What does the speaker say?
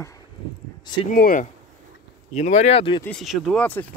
7 января 2022.